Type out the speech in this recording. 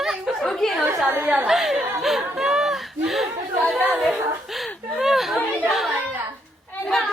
โอเค တော့ရှာလို့ရလား။ ရှာရလေ။